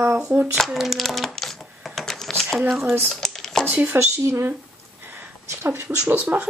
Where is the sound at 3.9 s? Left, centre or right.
Right.